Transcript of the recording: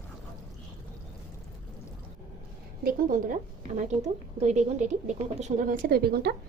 দেখুন বন্ধুরা, আমার কিন্তু দই বেগুন রেডি। দেখুন কত সুন্দর হয়েছে দই বেগুনটা।